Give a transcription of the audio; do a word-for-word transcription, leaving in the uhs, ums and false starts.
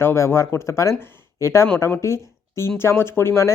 ব্যবহার করতে পারেন। এটা মোটামুটি তিন চামচ পরিমাণে।